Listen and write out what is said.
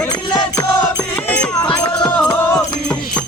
দেখলে ছবি পাগল হবি।